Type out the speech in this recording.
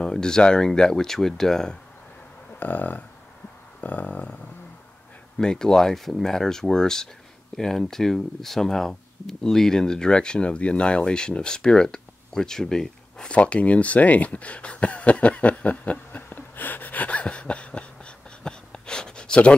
Desiring that which would make life and matters worse, and to somehow lead in the direction of the annihilation of spirit, which would be fucking insane. So don't